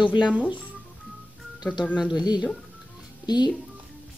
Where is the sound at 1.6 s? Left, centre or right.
Left.